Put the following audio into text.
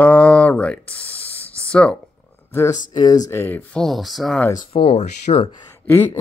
All right, so this is a full size for sure. 8